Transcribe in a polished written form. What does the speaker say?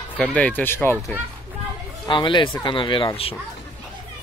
Këndej të shkallë ti. A më lej se kanë viral shumë.